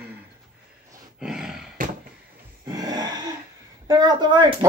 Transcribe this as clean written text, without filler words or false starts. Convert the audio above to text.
They're out the ring.